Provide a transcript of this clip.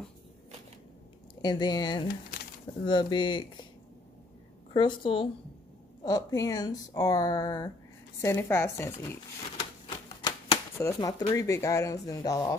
And then the big crystal up pins are 75 cents each. So that's my three big items, then $1 off.